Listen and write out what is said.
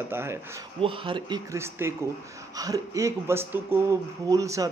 है। वो हर एक रिश्ते को, हर एक वस्तु को वो भूल जाता।